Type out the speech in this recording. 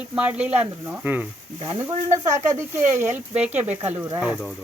Help ಮಾಡ್ಲಿಲ್ಲ ಅಂದ್ರೂ ದನಗಳನ್ನ ಸಾಕೋದಕ್ಕೆ help ಬೇಕೇ ಬೇಕಲ್ವರ. ಹೌದೌದು.